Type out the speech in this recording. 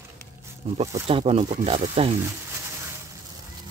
Numplek pecah apa numplek enggak pecah ini?